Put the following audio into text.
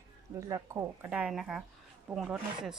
หรือละโขกก็ได้นะคะ ปรุงรสให้เสร็จ